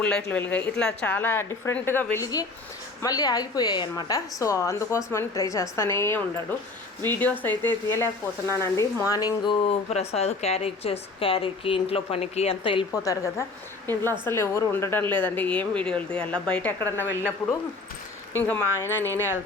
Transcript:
లైట్లు వెలిగాయి. ఇట్లా చాలా డిఫరెంట్గా వెలిగి మళ్ళీ ఆగిపోయాయి అనమాట. సో అందుకోసమని ట్రై చేస్తానే ఉన్నాడు. వీడియోస్ అయితే తీయలేకపోతున్నానండి. మార్నింగు ప్రసాద్ క్యారీ చేసి క్యారీకి ఇంట్లో పనికి అంతా వెళ్ళిపోతారు కదా, ఇంట్లో అసలు ఎవరు ఉండడం లేదండి. ఏం వీడియోలు తీయాలా? బయట ఎక్కడన్నా వెళ్ళినప్పుడు ఇంకా మా ఆయన నేనే వెళ్తాను.